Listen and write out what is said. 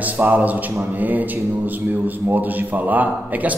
Falas ultimamente, nos meus modos de falar, é que as